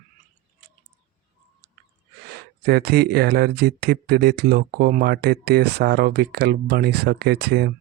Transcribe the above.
તેથી એલર્જીથી પીડિત લોકો માટે તે સારો વિકલ્પ બની શકે છે.